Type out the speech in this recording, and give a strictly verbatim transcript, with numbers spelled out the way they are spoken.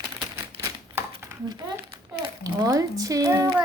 옳지.